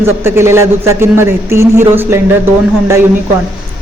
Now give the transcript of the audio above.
जप्त केलेल्या दुचाकींमध्ये 3 hero Splendor, 2 Honda unicorn.